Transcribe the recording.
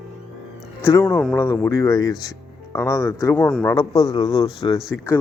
திருமணம்லாம் அந்த முடிவாகிருச்சு. ஆனால் அந்த திருமணம் நடப்பதில் வந்து ஒரு சில சிக்கல்.